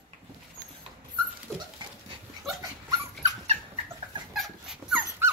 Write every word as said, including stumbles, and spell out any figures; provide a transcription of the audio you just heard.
(no speech)